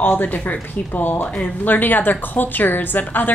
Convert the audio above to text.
All the different people and learning other cultures and other